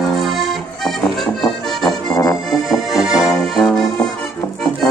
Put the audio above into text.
(no speech)